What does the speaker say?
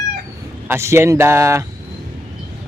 Hacienda.